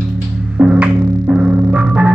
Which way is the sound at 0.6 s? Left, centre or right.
Right.